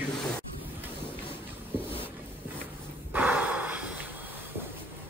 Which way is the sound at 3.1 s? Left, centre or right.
Centre.